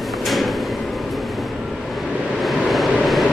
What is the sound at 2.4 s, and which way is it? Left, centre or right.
Vehicle, centre.